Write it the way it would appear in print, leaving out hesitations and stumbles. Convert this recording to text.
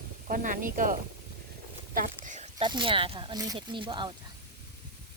ก่อนหน้านี้ก็ ตัดหญ้าค่ะ อันนี้เห็ดนี่บ่เอาจ้ะ